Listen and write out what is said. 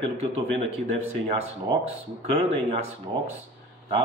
Pelo que eu estou vendo aqui, deve ser em aço inox. O cano é em aço inox, tá?